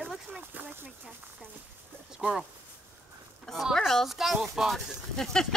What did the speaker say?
It looks like my cat's stomach. Squirrel. A squirrel? Wolf fox.